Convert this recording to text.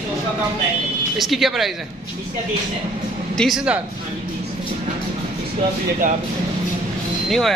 Sofa cum bed है। इसकी क्या प्राइस है? इसका 30 है। 30,000? हाँ जी, 30। इसको आप लेटा नहीं।